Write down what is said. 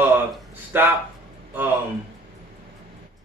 Stop.